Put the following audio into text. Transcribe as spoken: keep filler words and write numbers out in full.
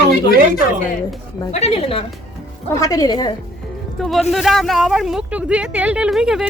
ওটা নিলে না, ও হাতে নিলে। হ্যাঁ, তো বন্ধুরা, আমরা আবার মুখ টুক ধুয়ে তেল টেল মেখে।